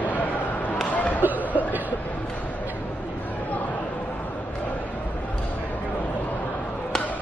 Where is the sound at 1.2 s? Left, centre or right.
Right.